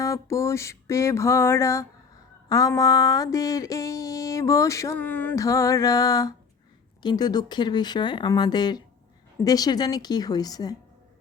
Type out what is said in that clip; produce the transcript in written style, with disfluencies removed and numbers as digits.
পুষ্পে ভরা আমাদের এই বসুন্ধরা। কিন্তু দুঃখের বিষয়, আমাদের দেশের জানি কি হয়েছে।